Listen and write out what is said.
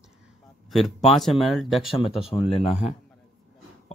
फिर 5 ml dexamethasone लेना है।